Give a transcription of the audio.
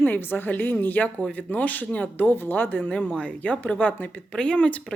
І взагалі ніякого відношення до влади не маю. Я приватний підприємець.